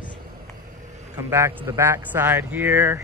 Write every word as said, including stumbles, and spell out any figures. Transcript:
Come back to the back side here.